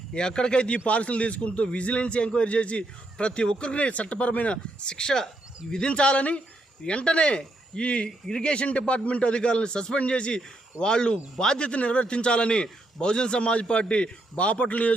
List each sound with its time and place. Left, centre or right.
0.1 s speech: left
0.9 s a man's voice: left
3.8 s speech: left
4.5 s speech: left
5.9 s a man's voice: left
11.7 s a man's voice: left